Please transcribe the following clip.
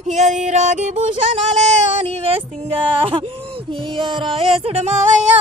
అది రాగి భూషణాలే అని వేసింగా. ఇక రాయేసుడు మావయ్య.